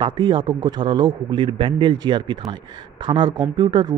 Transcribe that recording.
তাতেই আতঙ্ক ছড়ালো হুগলির ব্যান্ডেল জিআরপি থানায়। থানার কম্পিউটার।